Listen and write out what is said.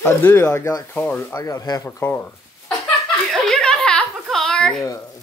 I do. I got car. I got half a car. You got half a car? Yeah.